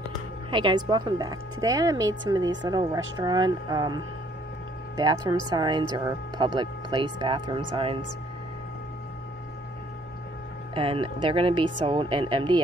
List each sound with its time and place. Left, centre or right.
0.5 s speech: centre
10.7 s speech: right